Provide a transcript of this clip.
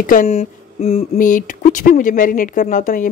Chicken, meet, कुछ भी मुझे मैरिनेट करना होता है ना, ये।